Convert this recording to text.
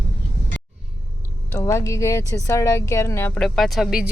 તો વાગી ગયા છે 11:30 ને આપણે પાછા બીજી.